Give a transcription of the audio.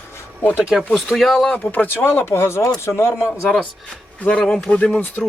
Отаке постояла, попрацювала, погазувала, все норма. Зараз вам продемонструю.